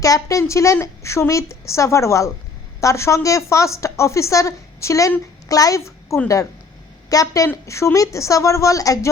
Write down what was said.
Captain ছিলেন সুমিত সাভারওয়াল, তার সঙ্গে ফার্স্ট অফিসার ছিলেন ক্লাইভ কুন্ডার। ক্যাপ্টেন সুমিত সাভারওয়াল একজন।